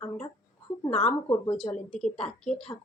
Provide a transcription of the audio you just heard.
আমরা খুব নাম করবো জলের দিকে তাকিয়ে ঠাকুর।